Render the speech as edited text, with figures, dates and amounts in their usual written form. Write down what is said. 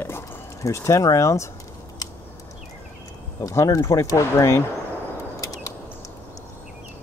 Here's 10 rounds of 124 grain.